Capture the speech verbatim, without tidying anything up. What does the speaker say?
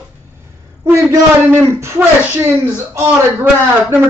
We've got an Impressions autograph, number